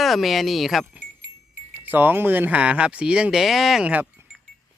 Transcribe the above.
อแม่นี่ครับ25,000ครับ สีแดงๆครับ